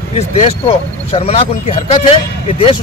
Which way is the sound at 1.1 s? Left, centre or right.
Left.